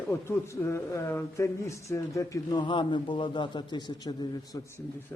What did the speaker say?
Отут те місце, де під ногами була дата 1970.